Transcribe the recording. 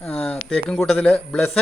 തേക്കുംകൂട്ടത്തിൽ.